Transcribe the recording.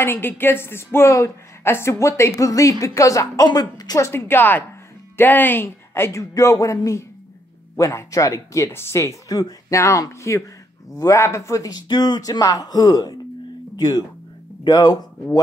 Against this world as to what they believe because I only trust in God. Dang, and you know what I mean. When I try to get a safe through, now I'm here rapping for these dudes in my hood. You know what?